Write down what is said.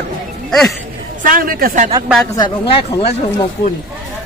เอ้ยสร้างด้วยกษัตริย์อักบาร์กษัตริย์องค์แรกของราชวงศ์โมกุล